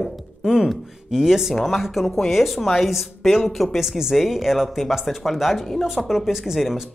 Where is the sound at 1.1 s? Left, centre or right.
Centre.